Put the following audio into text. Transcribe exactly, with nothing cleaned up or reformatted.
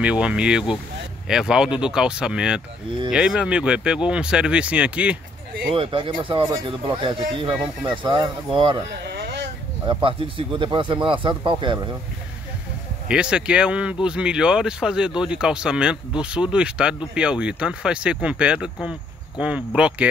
Meu amigo Evaldo do Calçamento. Isso. E aí, meu amigo, pegou um servicinho aqui? Foi, peguei essa obra aqui do bloquete aqui, já vamos começar agora. Aí a partir de segunda, depois da Semana Santa, o pau quebra, viu? Esse aqui é um dos melhores fazedores de calçamento do sul do estado do Piauí. Tanto faz ser com pedra como com broquete.